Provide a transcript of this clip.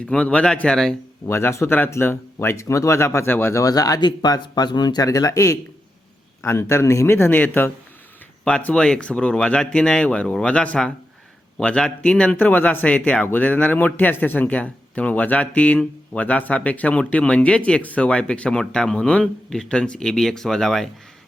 किंमत वजा 4 आहे, वजा सूत्रातलं. वायची किंमत वजा 5 आहे, वजा वजा अधिक 5, 5 म्हणून 4 गेला 1. अंतर नेहमी धन येतं. पाचवं, एक्स बरोबर वजा 3 आहे, वाय बरोबर वजा 6. वजा 3 नंतर वजा 6 येते, अगोदर येणारे मोठी असते संख्या. त्यामुळे वजा 3 वजा 6पेक्षा मोठी म्हणजेच एक्स वायपेक्षा मोठा, म्हणून distance AB x वजा वाय.